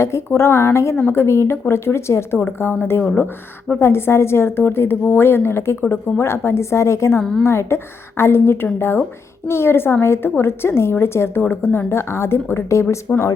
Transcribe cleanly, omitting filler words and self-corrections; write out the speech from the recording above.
കുറവാണെങ്കിൽ നമുക്ക് വീണ്ടും കുറച്ചുകൂടി ചേർത്ത് കൊടുക്കാവുന്നതേ ഉള്ളൂ. അപ്പോൾ പഞ്ചസാര ചേർത്ത് കൊടുത്ത് ഇതുപോലെ ഒന്ന് ഇളക്കി കൊടുക്കുമ്പോൾ ആ പഞ്ചസാരയൊക്കെ നന്നായിട്ട് അലിഞ്ഞിട്ടുണ്ടാകും. ഇനി ഈ ഒരു സമയത്ത് കുറച്ച് നെയ്യൂടെ ചേർത്ത് കൊടുക്കുന്നുണ്ട്. ആദ്യം 1 ടേബിൾ സ്പൂൺ.